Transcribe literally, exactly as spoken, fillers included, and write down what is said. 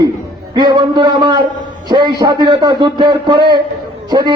প্রিয় বন্ধুরা আমার, সেই স্বাধীনতা যুদ্ধের পরে সেদিন।